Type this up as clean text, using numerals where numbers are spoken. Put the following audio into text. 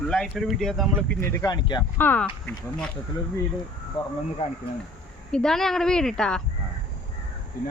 ഫുള്ളായിട്ടൊരു video നമ്മൾ പിന്നീട് കാണിക്കാം. ഇപ്പൊ മൊത്തത്തിലൊരു വീട് പുറമൊന്ന് കാണിക്കുന്നതാണ്. ഇതാണ് ഞങ്ങളുടെ വീട് കേട്ടാ. പിന്നെ.